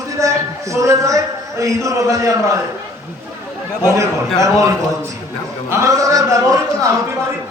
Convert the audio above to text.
দেয়, চলে যায়, ওই হিন্দুর খালি আমরা ভোগের পরে ব্যবহৃত হচ্ছি। আমরা যারা ব্যবহৃত না হতে পারি।